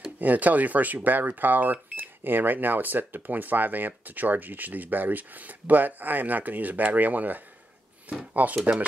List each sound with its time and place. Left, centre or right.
0.2 s speech: right